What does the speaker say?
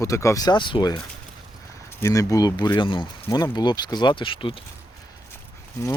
Отака вся соя і не було бур'яну, можна було б сказати, що тут, ну,